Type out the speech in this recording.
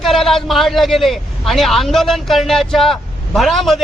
करायला आज महाडला गेले आणि आंदोलन करण्याच्या भरामध्ये.